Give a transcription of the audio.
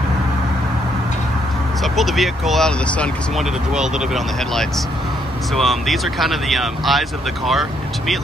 So I pulled the vehicle out of the sun because I wanted to dwell a little bit on the headlights. So these are kind of the eyes of the car. And to me, it